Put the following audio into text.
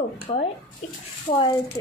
ऊपर एक फॉयल।